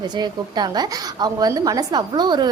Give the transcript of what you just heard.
விஜயை கூப்பிட்டாங்க. அவங்க வந்து மனசில் அவ்வளோ ஒரு